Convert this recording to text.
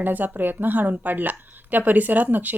करण्याचा प्रयत्न हाणून पाडला. त्या परिसरात नक्षली.